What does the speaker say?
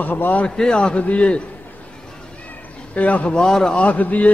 अखबार के आखदी ए? एह् अखबार आखदी।